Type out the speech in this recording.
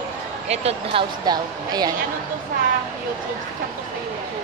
Etude House daw. Ayan. Ano to sa YouTube? Sikat to sa YouTube.